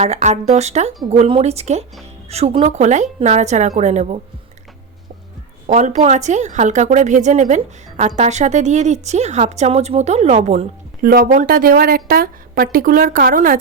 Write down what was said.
আর 8-10টা গোলমরিচকে শুকনো খোলায় নাড়াচাড়া করে নেব। অল্প আঁচে হালকা করে ভেজে নেবেন। আর তার সাথে দিয়ে দিচ্ছি হাফ চামচ মতো লবণ। লবণটা দেওয়ার একটা পার্টিকুলার কারণ আছে।